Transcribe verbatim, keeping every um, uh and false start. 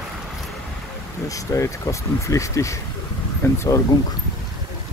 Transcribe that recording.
Hier steht kostenpflichtig Entsorgung.